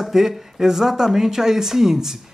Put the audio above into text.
Ter exatamente a esse índice.